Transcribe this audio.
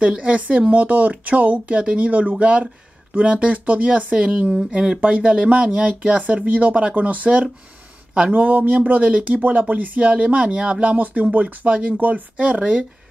Del Essen Motor Show que ha tenido lugar durante estos días en el país de Alemania y que ha servido para conocer al nuevo miembro del equipo de la policía de Alemania. Hablamos de un Volkswagen Golf R.